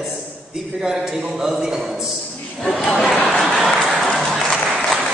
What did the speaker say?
The periodic table of the elements.